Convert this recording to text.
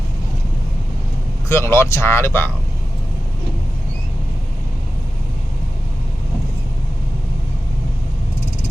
เครื่องร้อนช้าหรือเปล่า